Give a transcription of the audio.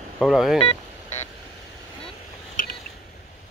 Paula, ven.